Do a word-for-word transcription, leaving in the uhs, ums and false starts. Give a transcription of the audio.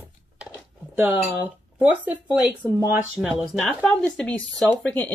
The Frosted Flakes marshmallows. Now, I found this to be so freaking